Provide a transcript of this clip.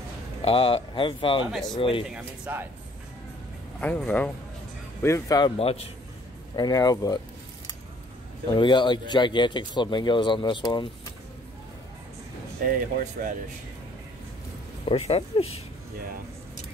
Haven't found Why am I really. squinting? I'm inside. I don't know. We haven't found much right now, but I mean, we got like gigantic flamingos on this one. Hey, horseradish. Horseradish? Yeah.